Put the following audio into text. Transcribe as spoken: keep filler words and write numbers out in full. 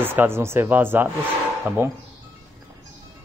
As escadas vão ser vazadas, tá bom?